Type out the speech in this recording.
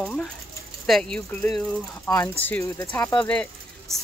That you glue onto the top of it.